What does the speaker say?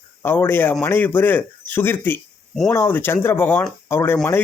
அவருடைய மனைவி பேர் சுகிர்த்தி. மூணாவது சந்திர பகவான், அவருடைய மனைவி.